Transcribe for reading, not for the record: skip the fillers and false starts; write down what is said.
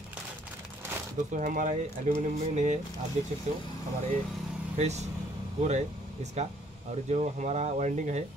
दोस्तों हमारा ये एल्यूमिनियम में नहीं है, आप देख सकते हो हमारे ये फ्रेश कोर है इसका। और जो हमारा वाइंडिंग है।